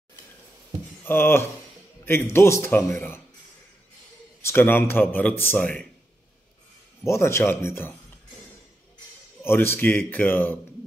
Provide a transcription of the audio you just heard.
एक दोस्त था मेरा, उसका नाम था भरत साई। बहुत अच्छा आदमी था और इसकी एक।